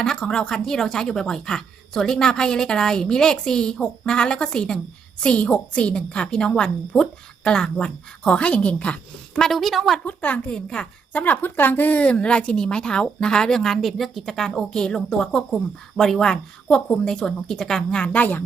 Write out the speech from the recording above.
นะของเราคันที่เราใช้อยู่บ่อยๆค่ะ ส่วนเลขหน้าไพ่เลขอะไร มีเลข 4 6 นะคะ แล้วก็ 4 1 4 6 4 1 ค่ะ พี่น้องวันพุธกลางวัน ขอให้เฮงๆค่ะ มาดูพี่น้องวันพุธกลางคืนค่ะสำหรับพุธกลางคืน ราชินีไม้เท้านะคะ เรื่องงานเด่นเรื่องกิจการโอเค ลงตัวควบคุมบริวาร ควบคุมในส่วนของกิจการงานได้อย่าง